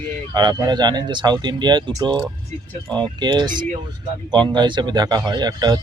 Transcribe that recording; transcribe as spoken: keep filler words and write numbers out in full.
আর আপনারা জানেন যে সাউথ ইন্ডিয়ায় দুটো কেস গঙ্গা হিসেবে দেখা হয়, একটা।